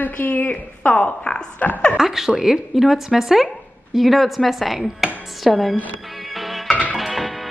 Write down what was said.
Spooky fall pasta. Actually, you know what's missing? You know what's missing. Stunning.